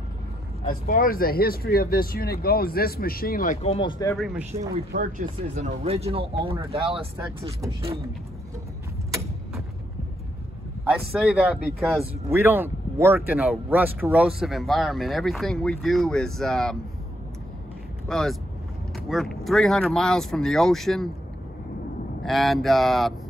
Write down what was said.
As far as the history of this unit goes, this machine, like almost every machine we purchase, is an original owner Dallas, Texas machine. I say that because we don't work in a rust corrosive environment. Everything we do is, we're 300 miles from the ocean, and